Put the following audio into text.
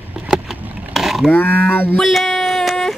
Wele.